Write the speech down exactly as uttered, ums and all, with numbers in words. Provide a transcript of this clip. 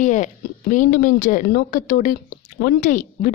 வேண்டுமென்ற நோக்கத்தோடு ஒன்றை விடு.